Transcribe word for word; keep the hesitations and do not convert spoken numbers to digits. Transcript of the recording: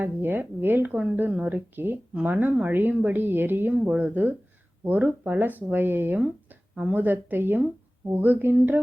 வேல் கொண்டு நொறுக்கி மனம் அழியும்படி எறியும் பொழுது ஒரு பழ சுவையையும் அமுதத்தையும் உகுகின்ற.